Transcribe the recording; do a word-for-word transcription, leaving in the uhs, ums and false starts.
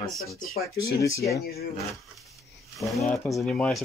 Поступать. У Минске Усилитель, да? они живут. Да. Понятно, занимайся.